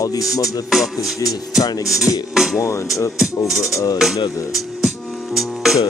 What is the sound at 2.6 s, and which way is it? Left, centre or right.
Speech, left.